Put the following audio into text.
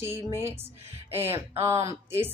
Achievements, and it's